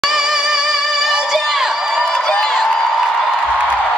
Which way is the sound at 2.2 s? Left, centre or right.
Centre.